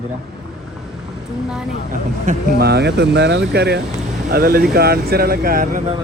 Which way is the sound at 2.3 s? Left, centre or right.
Right.